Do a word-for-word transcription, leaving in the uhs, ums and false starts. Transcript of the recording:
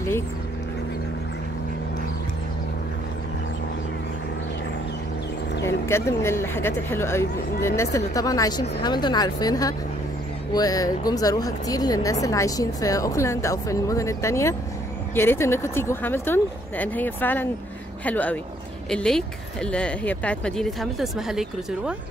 Lake. يعني بجد من الحاجات الحلوة قوي للناس اللي طبعا عايشين في هاملتون عارفينها وجم زاروها كتير. للناس اللي عايشين في اوكلاند أو في المدن التانية يا ريت انكم تيجوا هاملتون لأن هي فعلا حلوة قوي. ال lake اللي هي بتاعت مدينة هاملتون اسمها Lake روتوروا.